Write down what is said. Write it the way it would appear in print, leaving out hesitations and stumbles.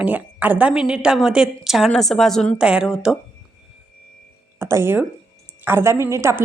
आणि अर्धा मिनिटामध्ये छान असं भाजून तयार होतो. आता हे अर्धा मिनिट आपलं.